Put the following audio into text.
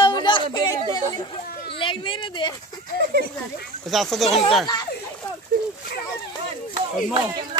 আচ্ছা, আচ্ছা, দেখুন।